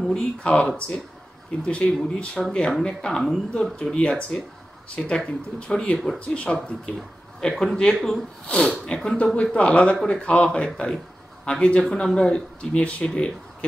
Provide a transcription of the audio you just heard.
মুড়ি খাওয়া হচ্ছে, কিন্তু সেই মুড়ির সঙ্গে এমন একটা আনন্দ জড়িয়ে আছে, সেটা কিন্তু ছড়িয়ে পড়ছে সব দিকে। এখন যেহেতু এখন তবু একটু আলাদা করে খাওয়া হয়, তাই আগে যখন আমরা টিনের শেডে।